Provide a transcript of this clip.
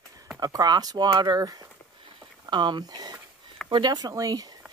Across water. We're definitely